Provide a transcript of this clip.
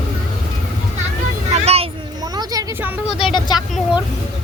Guys মনে হচ্ছে আর কি সম্ভবত এটা চাটমোহর।